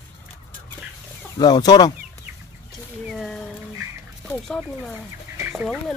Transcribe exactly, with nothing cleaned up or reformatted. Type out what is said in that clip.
Giờ còn sốt không? Chị không sốt nhưng mà xuống.